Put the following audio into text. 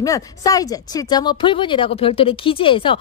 사이즈 7.5 불분이라고 별도로 기재해서.